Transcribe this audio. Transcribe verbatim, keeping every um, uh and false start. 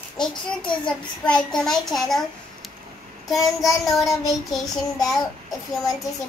Make sure to subscribe to my channel. Turn the notification bell if you want to see.